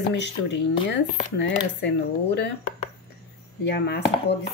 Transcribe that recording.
Misturinhas, né? A cenoura e a massa pode